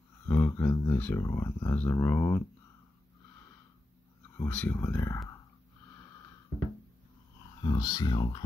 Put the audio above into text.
Look at this, everyone. That's the road. Let's go see over there. You'll see how